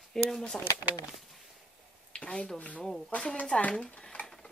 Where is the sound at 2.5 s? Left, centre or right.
Left.